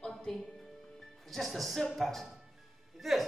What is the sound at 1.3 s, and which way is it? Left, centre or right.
Speech, centre.